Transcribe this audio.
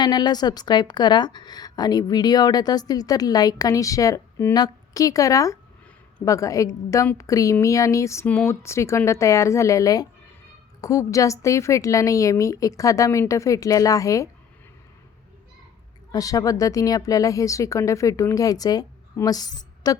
चॅनलला सबस्क्राईब करा आणि व्हिडिओ आवडत असतील तर लाईक आणि शेअर नक्की करा. बघा, एकदम क्रीमी आणि स्मूथ श्रीखंड तयार झालेलं आहे. खूप जास्तही फेटलं नाही आहे मी, एखादा मिनटं फेटलेलं आहे. अशा पद्धतीने आपल्याला हे श्रीखंड फेटून घ्यायचं आहे. मस्त.